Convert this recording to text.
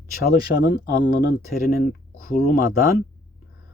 Çalışanın alnının terinin kurumadan.